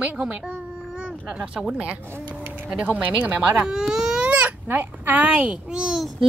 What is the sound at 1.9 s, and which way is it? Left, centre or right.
Speech, right.